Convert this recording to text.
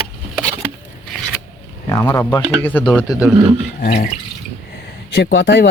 আমার অভ্যাস হয়ে গেছে দৌড়তে দৌড়তে উঠে। হ্যাঁ, সে কথাই।